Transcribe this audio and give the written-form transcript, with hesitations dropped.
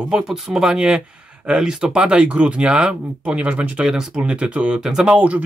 Bo podsumowanie listopada i grudnia, ponieważ będzie to jeden wspólny tytuł, ten za mało.